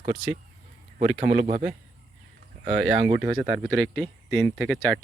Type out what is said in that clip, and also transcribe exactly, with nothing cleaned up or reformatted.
করছি পরীক্ষামূলকভাবে। এই আঙ্গুরটি হচ্ছে তার ভিতরে একটি তিন থেকে চারটি।